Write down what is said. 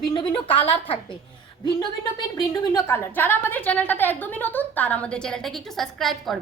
ভিন্ন ভিন্ন কালার থাকবে, ভিন্ন ভিন্ন প্রিন্ট, ভিন্ন ভিন্ন কালার। যারা আমাদের চ্যানেলটাতে একদমই নতুন, তারা আমাদের চ্যানেলটাকে একটু সাবস্ক্রাইব করবে।